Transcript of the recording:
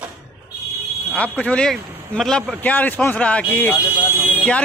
आप कुछ बोलिए, मतलब क्या रिस्पांस रहा कि क्या?